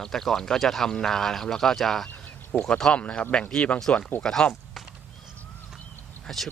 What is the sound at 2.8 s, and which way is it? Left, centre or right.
Speech, centre.